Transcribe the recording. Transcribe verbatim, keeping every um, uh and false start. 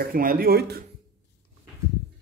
Aqui um L oito.